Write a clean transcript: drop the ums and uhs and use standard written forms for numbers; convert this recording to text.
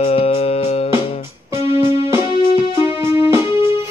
(no speech)